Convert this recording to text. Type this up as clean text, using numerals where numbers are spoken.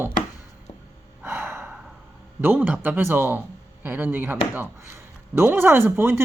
너무 답답해서 그냥 이런 얘기를 합니다. 농산에서 포인트.